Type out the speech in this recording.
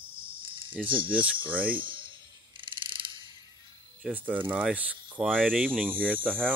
Isn't this great? Just a nice, quiet evening here at the house.